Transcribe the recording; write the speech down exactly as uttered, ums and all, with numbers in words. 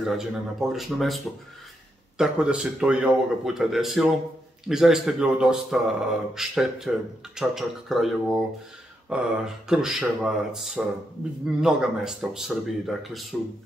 Građena na pogrešnom mestu. Tako da se to i ovoga puta desilo i zaista je bilo dosta štete, Čačak, Kraljevo, Kruševac, mnoga mesta u Srbiji, dakle, su.